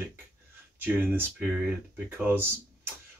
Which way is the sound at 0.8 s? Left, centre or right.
Right.